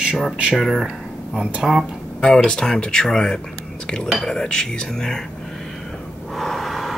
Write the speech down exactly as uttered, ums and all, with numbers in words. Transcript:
Sharp cheddar on top. Now it is time to try it. Let's get a little bit of that cheese in there.